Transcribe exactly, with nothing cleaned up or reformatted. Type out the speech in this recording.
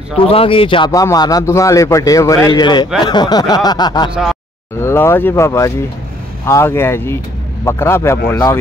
तुसां की छापा मारना, तुसां आले भट्टे पर ही जेह्ड़े। लो जी बाबा जी आ गया जी, बकरा पिया बोलना।